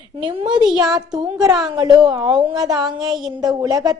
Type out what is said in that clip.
நிம்மதியா தூங்குறாங்களோ அவங்க தாங்க இந்த உலக.